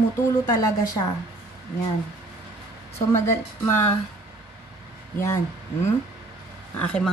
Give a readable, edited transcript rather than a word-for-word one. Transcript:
Tumutulo talaga siya. Yan. So, yan. Ang aking